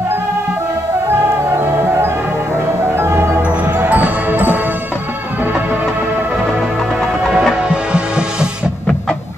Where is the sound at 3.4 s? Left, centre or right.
Right.